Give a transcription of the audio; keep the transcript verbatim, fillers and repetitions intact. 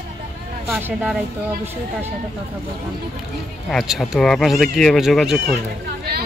পাশে দাঁড়াইতো, অবশ্যই তার সাথে কথা বলতাম। আচ্ছা, তো আপনার সাথে কীভাবে যোগাযোগ করবে?